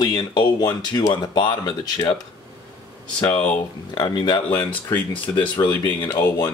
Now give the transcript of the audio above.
An 012 on the bottom of the chip. So, I mean, that lends credence to this really being an 012.